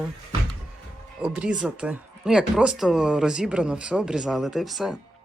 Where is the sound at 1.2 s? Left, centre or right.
Centre.